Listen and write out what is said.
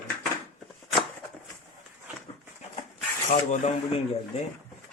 Kargodan bugün geldi.